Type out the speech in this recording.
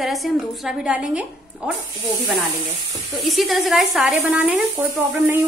तरह से हम दूसरा भी डालेंगे और वो भी बना लेंगे। तो इसी तरह से गाइस सारे बनाने हैं, कोई प्रॉब्लम नहीं।